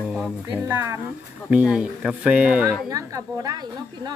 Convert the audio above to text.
ເປັນຫຼານ ມີກາເຟ ເວົ້າຫຍັງກໍບໍ່ໄດ້ເນາະພີ່ນ້